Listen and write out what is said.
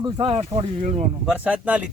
થાય અઠવાડિયું વીણવાનું. વરસાદના લીધે.